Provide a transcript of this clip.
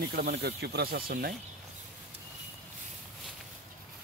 ఇక్కడ మనకు క్యూప్రసెస్ ఉన్నాయి.